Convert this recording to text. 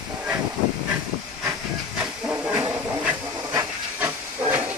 (no speech)